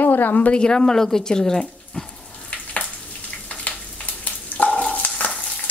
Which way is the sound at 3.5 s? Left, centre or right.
Left.